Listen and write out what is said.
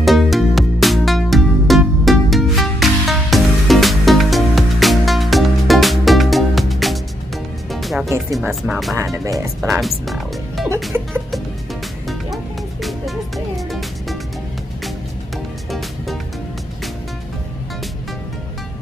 Y'all can't see my smile behind the mask, but I'm smiling. Y'all can't see it, but it's there.